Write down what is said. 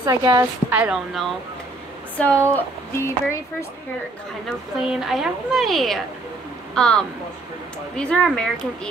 I guess. I don't know. So the very first pair are kind of plain. I have my, these are American